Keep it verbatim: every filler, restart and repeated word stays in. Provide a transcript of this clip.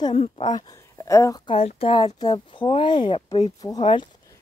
Before.